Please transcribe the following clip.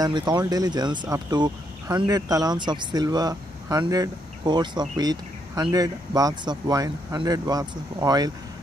With all diligence up to 100 talents of silver, 100 cors of wheat, 100 baths of wine, 100 baths of oil,